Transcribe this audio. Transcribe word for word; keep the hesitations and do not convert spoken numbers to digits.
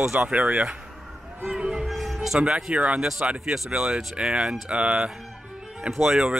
Closed off area. So I'm back here on this side of Fiesta Village, and uh, employee over